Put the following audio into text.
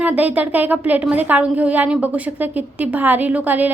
हा दही तडका एका प्लेटमध्ये काढून घेऊया आणि बघू शकता किती भारी लुक आलेला.